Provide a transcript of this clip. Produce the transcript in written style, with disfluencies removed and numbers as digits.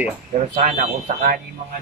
Pero sana kung sakali mga